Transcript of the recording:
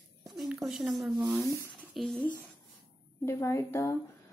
In question number 1A, divide the